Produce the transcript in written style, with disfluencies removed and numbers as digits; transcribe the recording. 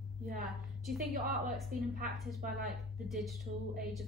Yeah. Do you think your artwork's been impacted by like the digital age of